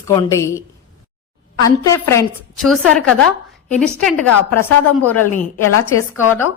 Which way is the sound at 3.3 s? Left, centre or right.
Centre.